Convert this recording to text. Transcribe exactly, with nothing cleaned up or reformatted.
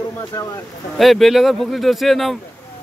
এই বেলেগৰ পুখুৰীত ধৰিছে না?